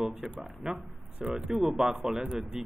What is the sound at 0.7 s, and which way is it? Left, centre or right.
Speech, centre.